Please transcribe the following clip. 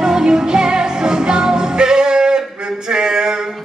You care, so go. Edmonton.